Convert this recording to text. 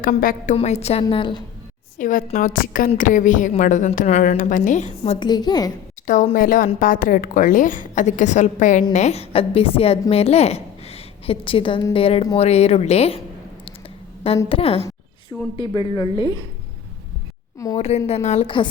Welcome back to my channel. ಇವತ್ತು ನಾವು chicken gravy ಹೇಗೆ ಮಾಡೋದು ಅಂತ ನೋಡೋಣ ಬನ್ನಿ. ಮೊದಲಿಗೆ ಸ್ಟವ್ ಮೇಲೆ ಒಂದು ಪಾತ್ರೆ ಇಟ್ಕೊಳ್ಳಿ. ಅದಕ್ಕೆ ಸ್ವಲ್ಪ ಎಣ್ಣೆ, ಅದು ಬಿಸಿ ಆದಮೇಲೆ ಹೆಚ್ಚಿದೊಂದು 2-3 ಈರುಳ್ಳಿ, ನಂತರ ಶುಂಠಿ ಬೆಳ್ಳುಳ್ಳಿ, 3ರಿಂದ 4.